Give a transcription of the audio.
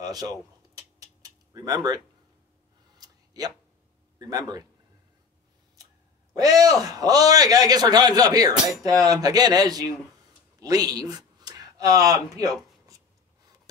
So remember it. Yep, remember it. Well, all right, I guess our time's up here, right? Again, as you leave, you know,